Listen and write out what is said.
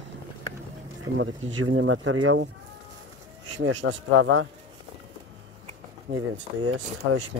To ma taki dziwny materiał. Śmieszna sprawa. Nie wiem, co to jest, ale śmieszna.